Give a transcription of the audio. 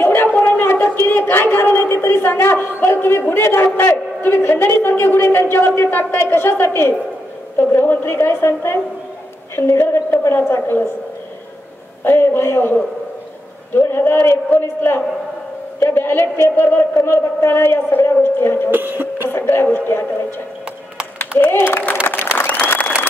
एवढ्या पोरांना अटक केली, काय कारण आहे ते तरी सांगा. बरं, तुम्ही गुन्हे टाकताय, तुम्ही खंडणीसारखे गुन्हे त्यांच्यावरती टाकताय, कशासाठी? तर गृहमंत्री काय सांगताय? निगरगट्टपणाचा कळस. अरे भाया हो, 2019ला त्या बॅलेट पेपरवर कमळ बघताना या सगळ्या गोष्टी आठवायच्या, या सगळ्या गोष्टी आठवायच्या. हे.